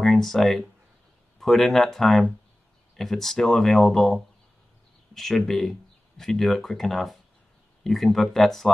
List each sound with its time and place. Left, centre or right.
0.0 s speech: centre